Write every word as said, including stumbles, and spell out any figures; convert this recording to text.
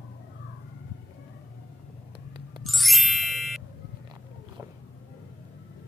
(no speech)